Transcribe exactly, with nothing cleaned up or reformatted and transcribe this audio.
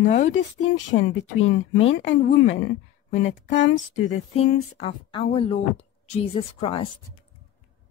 No distinction between men and women when it comes to the things of our Lord Jesus Christ.